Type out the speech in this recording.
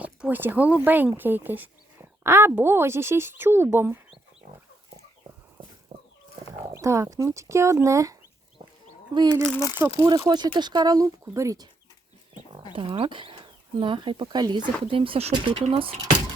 Боже, голубеньке якесь. А, боже, ще й з чубом. Так, ну тільки одне вилізло. Що, кури, хочете шкаралупку? Беріть. Так, на, хай поки лізе, подивимося, що тут у нас.